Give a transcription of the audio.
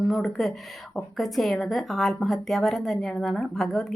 കൊന്നൊടുക്ക് ഒക്കെ ചെയ്യണത് ആത്മഹത്യാപരം തന്നെയാണെന്നാണ് ഭഗവത്ഗീത.